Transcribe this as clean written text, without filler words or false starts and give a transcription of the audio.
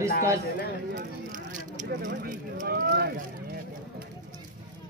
Discus.